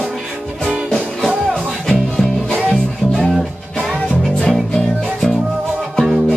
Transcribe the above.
Oh, this love has taken its toll.